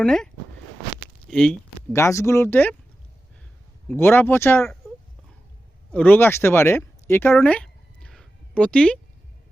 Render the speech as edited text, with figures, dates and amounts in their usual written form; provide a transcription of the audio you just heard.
এই গাছগুলোতে গোড়া পচার রোগ আসতে পারে। এ কারণে প্রতি